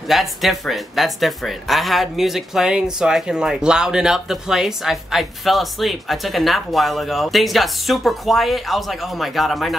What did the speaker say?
That's different. That's different. I had music playing so I can like louden up the place. I fell asleep. I took a nap a while ago. Things got super quiet. I was like, oh my god, I might not